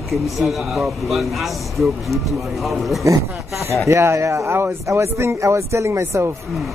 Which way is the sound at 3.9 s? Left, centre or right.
Right.